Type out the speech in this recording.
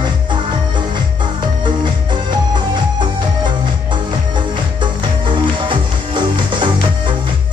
(no speech)